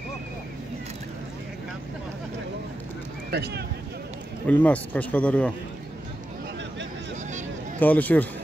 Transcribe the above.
O'lmas, Qashqadaryo. Alisher.